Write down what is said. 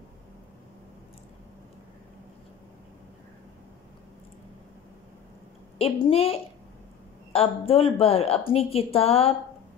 इब्ने अब्दुल बर अपनी किताब।